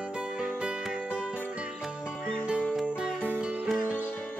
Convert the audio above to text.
(no speech)